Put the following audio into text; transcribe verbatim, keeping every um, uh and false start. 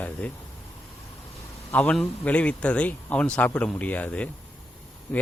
அவன் விளைவித்ததை அவன் சாப்பிட முடியாது.